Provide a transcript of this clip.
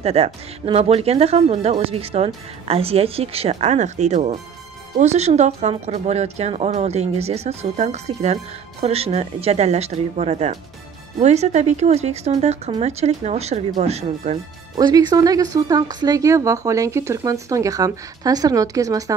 O'tadi. Nima bo'lganda ham bunda O'zbekiston aziyat chekishi aniq, deydi u. O'zi shundoq ham qurib borayotgan Orol dengizi esa suv tanqisligidan qurishni jadallashtirib yuboradi. Bu esa tabiiyki O'zbekistonda qimmatchilikni oshirib yuborishi mumkin. O'zbekistondagi suv tanqisligi vaholanki Turkmanistonga ham ta'sirini o'tkazmasdan.